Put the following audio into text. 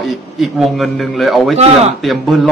อีกวงเงินหนึ่งเลยเอาไว้เตรียมเบิ้ล